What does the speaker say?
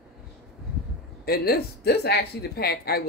And this actually the pack I